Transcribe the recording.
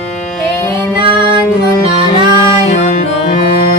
হে Nath Narayan.